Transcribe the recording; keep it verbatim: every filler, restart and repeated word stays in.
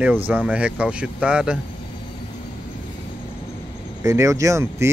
Pneuzão é recauchutada. Pneu dianteiro.